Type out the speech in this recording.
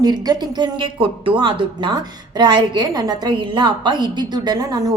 ನಿರ್ಗತಿಕನಿಗೆ ಕೊಟ್ಟು ಆ ದುಡ್ಡನ್ನ ರಾಯರಿಗೆ, ನನ್ನ ಹತ್ರ ಇಲ್ಲ ಅಪ್ಪ, ಇದ್ದಿದ್ದ ದುಡ್ಡನ್ನು ನಾನು.